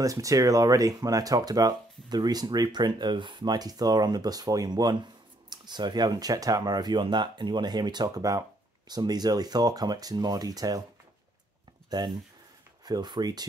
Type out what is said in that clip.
This material already when I talked about the recent reprint of Mighty Thor Omnibus Volume 1. So if you haven't checked out my review on that and you want to hear me talk about some of these early Thor comics in more detail, then feel free to